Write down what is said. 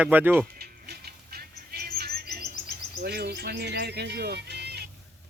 એક બાજુ. ઓલી ઉપરની ડાળ ખેંચો.